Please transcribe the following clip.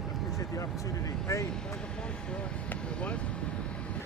I appreciate the opportunity. Hey, that was a fun story. It was?